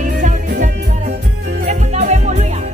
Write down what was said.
Ical di Jati Barat. Pegawai mulu ya?